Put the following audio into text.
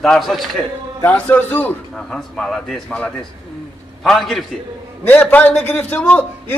Дарсо чӣ хел? Дарсо зур. Аҳа, молодец, молодец. Панд гирифтӣ? Не, панд нагирифтаму.